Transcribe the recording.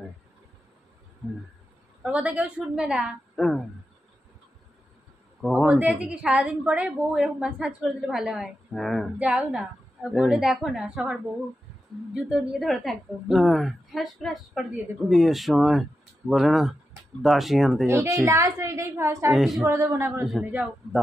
ওর কথা কেউ শুনবে না। ও বলতে চাইছে কি সারাদিন পরে বউ এরকম ম্যাসাজ করে দিলে ভালো হয়। হ্যাঁ। যাও না বলে দেখো না, সবার বউ জুতো নিয়ে ধরে থাকবো, ঠাস ঠাস করে দিয়ে দেবো। বিয়ের সময় বলে না দাসী আনতে যাচ্ছি। এইটাই লাস্ট, এইটাই ফার্স্ট, আর কিছু করে দেবো না কোনোদিনও, যাও।